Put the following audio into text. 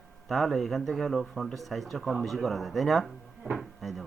তাহলে এখান থেকে হলো ফন্টের সাইজটা কম বেশি করা যায়, তাই না? এই দেখো।